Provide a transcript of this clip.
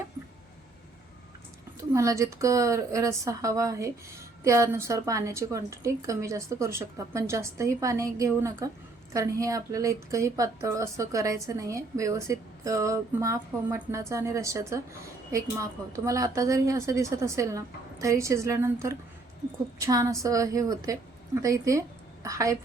तुम्हाला जितकं रस्सा हवा आहे त्यानुसार पाण्याची क्वांटिटी कमी जास्त करू शकता, पण जास्तही पाणी घेऊ नका, कारण हे आपल्याला इतकंही पातळ असं करायचं नाही आहे. व्यवस्थित माप हो मटणाचं आणि रश्श्याचं एक माप हो. तुम्हाला आता जर हे असं दिसत असेल ना, तरी शिजल्यानंतर खूप छान असं हे होते. आता इथे हाय.